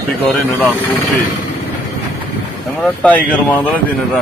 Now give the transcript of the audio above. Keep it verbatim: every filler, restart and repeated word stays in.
സൂപ്പി നമ്മുടെ ടൈഗർ മാത്രം തിന്നിട്ടാ.